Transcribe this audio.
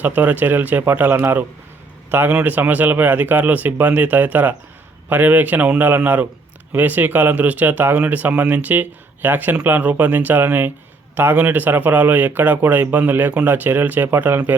సత్వర చర్యలు చేపట్టాలన్నారు. తాగునీటి సమస్యలపై అధికారులు, సిబ్బంది తదితర పర్యవేక్షణ ఉండాలన్నారు. వేసవికాలం దృష్ట్యా తాగునీటికి సంబంధించి యాక్షన్ ప్లాన్ రూపొందించాలని, తాగునీటి సరఫరాలో ఎక్కడా కూడా ఇబ్బందులు లేకుండా చర్యలు చేపట్టాలని.